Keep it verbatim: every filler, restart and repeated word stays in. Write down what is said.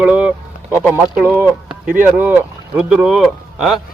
ಪಾಪ ಮಕ್ಕಳು, ಹಿರಿಯರು, ವೃದ್ಧರು, ಆ?